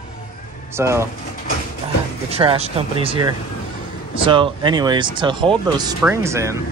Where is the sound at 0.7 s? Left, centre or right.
Centre.